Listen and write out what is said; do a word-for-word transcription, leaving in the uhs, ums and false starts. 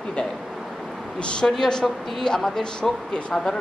দেয়। ঈশ্বরীয় শক্তি আমাদের শোককে সাধারণ।